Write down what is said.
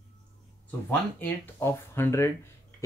So 1/8 of 100